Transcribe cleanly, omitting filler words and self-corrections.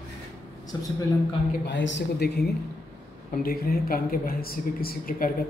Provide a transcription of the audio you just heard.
सबसे पहले हम कान के बाह्य हिस्से को देखेंगे। हम देख रहे हैं कान के बाह्य हिस्से पे किसी प्रकार का